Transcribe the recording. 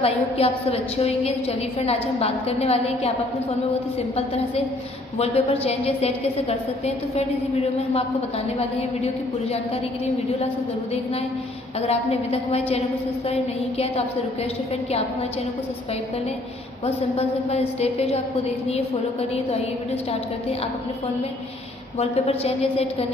I hope कि आप सब अच्छे होंगे। तो चलिए फ्रेंड, आज हम बात करने वाले हैं कि आप अपने फ़ोन में बहुत ही सिंपल तरह से वॉलपेपर चेंज या सेट कैसे कर सकते हैं। तो फ्रेंड, इसी वीडियो में हम आपको बताने वाले हैं। वीडियो की पूरी जानकारी के लिए वीडियो लास्ट तक जरूर देखना है। अगर आपने अभी तक हमारे चैनल को सब्सक्राइब नहीं किया है तो आपसे रिक्वेस्ट है फ्रेंड कि आप हमारे चैनल को सब्सक्राइब कर लें। बहुत simple simple step है जो आपको देखनी है, फॉलो करनी है। तो आइए वीडियो स्टार्ट करते हैं। आप अपने फ़ोन में वॉलपेपर चेंज या सेट करने।